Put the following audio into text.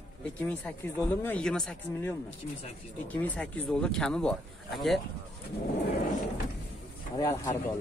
2800 dollarmi yo 28 millionmi? 2800 dollar. 2800 dollar kami bor. Aka, real xaridorlar.